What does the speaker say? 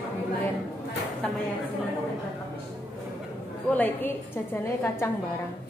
Durian sama yang sini. Oh, lagi jajannya kacang barang.